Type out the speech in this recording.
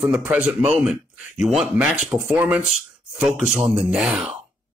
From the present moment. You want max performance? Focus on the now.